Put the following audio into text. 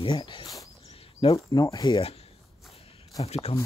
Yet. No, not here. I have to come